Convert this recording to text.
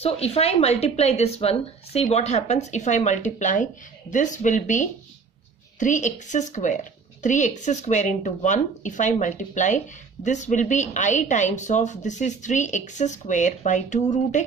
So if I multiply this one, see what happens. If I multiply, this will be 3x square. 3x square into 1. If I multiply, this will be I times of, this is 3x square by 2 root.